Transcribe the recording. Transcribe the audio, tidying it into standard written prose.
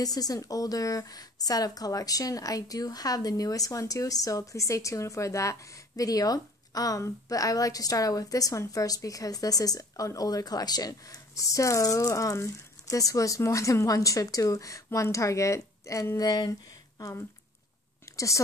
This is an older set of collection. I do have the newest one too, so please stay tuned for that video. But I would like to start out with this one first because this is an older collection. So this was more than one trip to one Target, and then just